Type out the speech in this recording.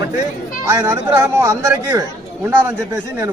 కాబట్టి ఆయన అనుగ్రహము అందరికీ ఉండాలని చెప్పేసి నేను.